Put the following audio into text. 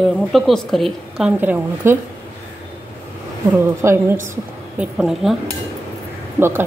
முட்டைக்கோஸ் கறி காமிக்கிறேன் உங்களுக்கு. ஒரு 5 மினிட்ஸ் வெயிட் பண்ணிடலாம்.